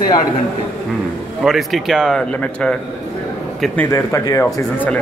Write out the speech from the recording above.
से 8 घंटे। और इसकी क्या लिमिट है, कितनी देर तक ये ऑक्सीजन सिलेंडर?